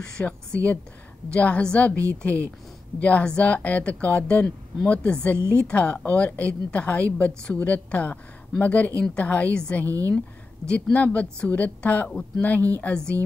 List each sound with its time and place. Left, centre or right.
0.0 s a woman's voice: centre
9.8 s a woman's voice: right
10.7 s a woman's voice: centre